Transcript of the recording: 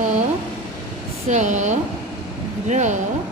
स, र।